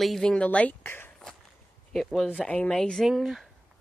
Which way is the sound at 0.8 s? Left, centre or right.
Left.